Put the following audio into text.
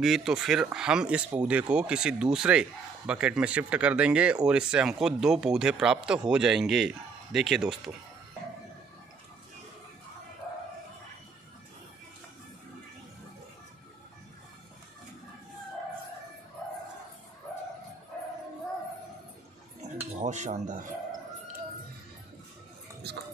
तो फिर हम इस पौधे को किसी दूसरे बकेट में शिफ्ट कर देंगे और इससे हमको दो पौधे प्राप्त हो जाएंगे। देखिए दोस्तों, बहुत शानदार। इसको।